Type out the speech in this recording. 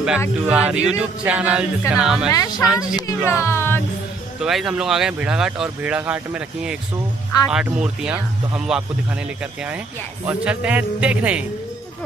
Back to our YouTube channel जिसका नाम है शांशी व्लॉग्स। तो गाइस हम लोग आ गए हैं भेड़ाघाट और भेड़ाघाट में रखी हैं 108 मूर्तियां, तो हम वो आपको दिखाने लेकर के आए हैं और चलते हैं देखने।